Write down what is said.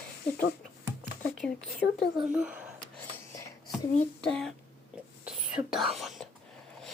І тут, кстати, відсюди воно світе сюди. Вон.